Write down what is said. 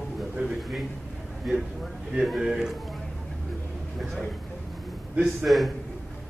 The pelvic feet, next slide. This.